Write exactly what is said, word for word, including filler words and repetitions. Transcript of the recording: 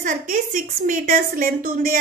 సరికి six metres length ఉంది.